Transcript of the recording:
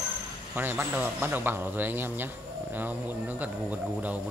Con này bắt đầu bảo rồi anh em nhé. Nó muốn nó gật gù gật gù đầu.